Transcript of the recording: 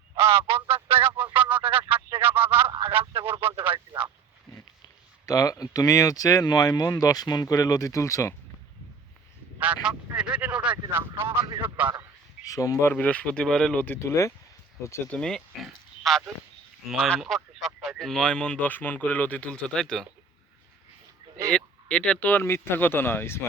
50 টাকা, 55 টাকা, 60 টাকা বাজার আগামী গরু কিনতে পাইছিলাম। তা তুমি হচ্ছে 9 মণ 10 মণ করে লতি তুলছো? হ্যাঁ, সপ্তাহে 2 দিন উঠাইছিলাম, সোমবার বৃহস্পতিবার। সোমবার বৃহস্পতিবারে লতি তুলে হচ্ছে তুমি হ্যাঁ, 9 মণ 10 মণ করে লতি তুলছো, তাই তো? এটা তো আর মিথ্যা কথা না ইসমাইল।